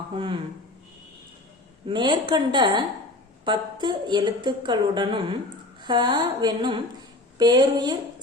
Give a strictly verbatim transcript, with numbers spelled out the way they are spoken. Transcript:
மேற்கண்ட பத்து எழுத்துக்களுடனும் ஹ வெனும் பேருயிர்.